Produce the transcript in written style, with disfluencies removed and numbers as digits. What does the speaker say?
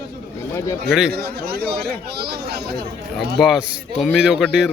Ghadi Abbas 91.